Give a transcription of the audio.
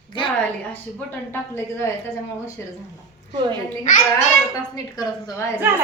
जळाली अशी, बटन टाकलं की जळाली, त्याच्यामुळे उशीर झाला. होय. त्यांनी इकडं अर्धा तास नीट करत होतो बाहेर. झाला.